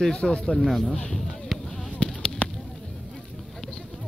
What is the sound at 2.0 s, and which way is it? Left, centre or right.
Fireworks, left.